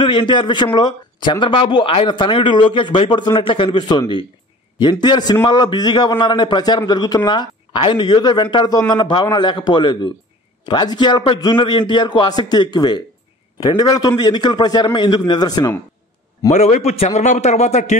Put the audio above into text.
ఎన్టీఆర్ విషయంలో చంద్రబాబు, ఆయన తనయుడు లోకేష్ భయపడుతున్నట్లే కనిపిస్తోంది. ఎన్టీఆర్ సినిమాల్లో బిజీగా ఉన్నారనే ప్రచారం జరుగుతున్నా ఆయన ఏదో వెంటాడుతోందన్న భావన లేకపోలేదు. రాజకీయాలపై జూనియర్ ఎన్టీఆర్కు ఆసక్తి ఎక్కువే. 2009 ఎన్నికల ప్రచారమే ఇందుకు నిదర్శనం. మరోవైపు చంద్రబాబు తర్వాత.